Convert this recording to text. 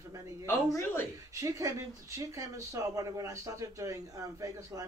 For many years. Oh, really? She came in. She came and saw when I started doing Vegas Live.